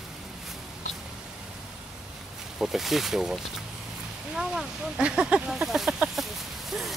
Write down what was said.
Фотосессия у вас.